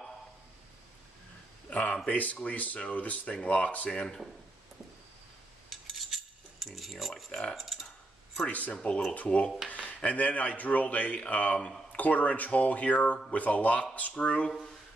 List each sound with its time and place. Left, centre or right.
1.7 s a sound: left
2.0 s speech: left
5.7 s cutlery: centre
7.5 s speech: centre
8.5 s speech: left
9.7 s a sound: left
10.0 s speech: left